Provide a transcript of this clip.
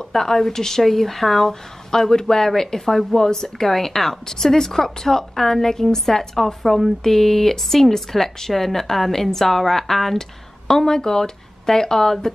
That I would just show you how I would wear it if I was going out. So this crop top and legging set are from the Seamless collection in Zara, and oh my god, they are the